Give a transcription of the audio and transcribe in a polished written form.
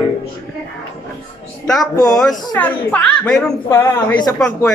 Tapos, Meron pa? Mayroon pa. May isa pang kwento.